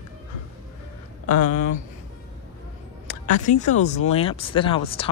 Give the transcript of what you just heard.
I think those lamps that I was